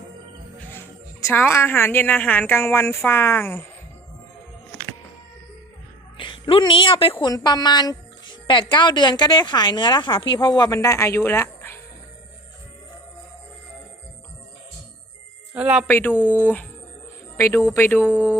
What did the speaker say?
เช้าอาหารเย็นอาหารกลางวันฟาง รุ่นนี้เอาไปขุนประมาณ8-9 เดือนก็ได้ขายเนื้อแล้วค่ะ พี่เพราะวัวมันได้อายุแล้ว แล้วเราไปดู ไปดูไปดู